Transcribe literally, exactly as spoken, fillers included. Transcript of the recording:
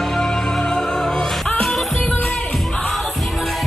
All the single ladies, all the single ladies.